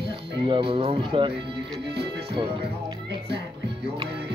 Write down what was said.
You got my own stack? Exactly.